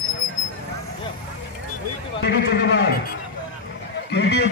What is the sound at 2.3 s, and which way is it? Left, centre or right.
Speech, left.